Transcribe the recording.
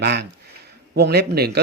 บ้าง วงเล็บ 1 ก็